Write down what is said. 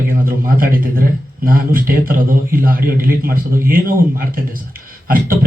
ಏನಾದರೂ ಮಾತಾಡಿದ್ದಿದ್ರೆ ನಾನು ಸ್ಟೇ ತರೋದು ಇಲ್ಲ ಆಡಿಯೋ ಡಿಲೀಟ್ ಮಾಡಿಸೋದು ಏನೋ ಒಂದು ಮಾಡ್ತಾಯಿದ್ದೆ ಸರ್. ಅಷ್ಟು.